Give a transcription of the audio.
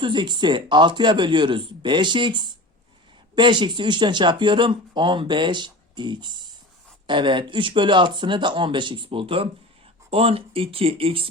30x'i 6'ya bölüyoruz 5x. 5x'i 3'ten çarpıyorum 15x. Evet, 3 bölü 6'sını da 15x buldum. 12x.